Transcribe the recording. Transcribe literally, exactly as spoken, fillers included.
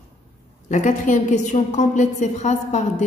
La quatrième question, complète ces phrases par des